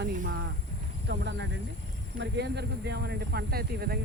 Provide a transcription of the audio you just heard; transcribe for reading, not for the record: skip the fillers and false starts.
అని మా తమ్ముడు అన్నాడండి. మరి ఏం జరుగుద్ది ఏమోనండి, పంట అయితే ఈ విధంగా.